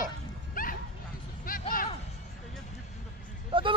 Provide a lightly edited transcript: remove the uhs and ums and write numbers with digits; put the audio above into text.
Tá dando.